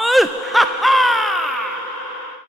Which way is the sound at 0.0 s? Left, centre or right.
Centre.